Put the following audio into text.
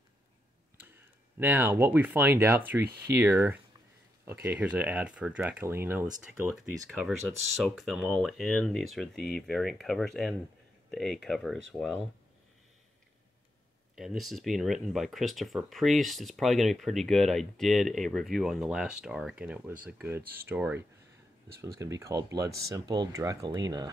Now, what we find out through here, okay, here's an ad for Draculina. Let's take a look at these covers. Let's soak them all in. These are the variant covers and the A cover as well. And this is being written by Christopher Priest. It's probably going to be pretty good. I did a review on the last arc, and it was a good story. This one's going to be called Blood Simple, Draculina.